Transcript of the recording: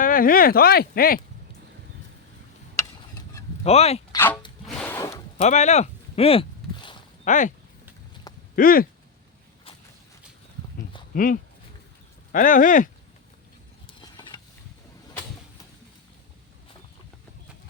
ไป เฮ้ย ถอย นี่ ถอย ถอยไปเร็ว เฮ้ย ไป เฮ้ย ไปเร็ว เฮ้ย